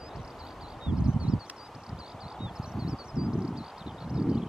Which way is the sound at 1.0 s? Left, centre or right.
Right.